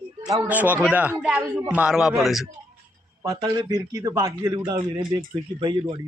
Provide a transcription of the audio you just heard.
શોખ બધા મારવા પડે છે. પતંગ ને ફિરકી તો ભાગી ગયેલી ઉડાવી, બે ફિરકી ભાઈ દોડી.